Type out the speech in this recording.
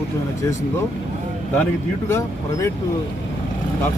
ప్రభుత్వం చేసిందో దానికి ధీటుగా ప్రైవేటు.